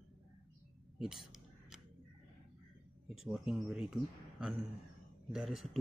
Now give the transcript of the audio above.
It's working very good, and there is a two.